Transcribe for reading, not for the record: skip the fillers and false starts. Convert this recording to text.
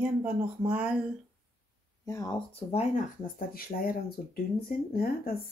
Wir nochmal, ja, auch zu Weihnachten, dass da die Schleier dann so dünn sind, ne? Das